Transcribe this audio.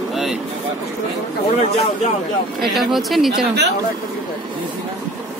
এটা হচ্ছে নিচের অংশ।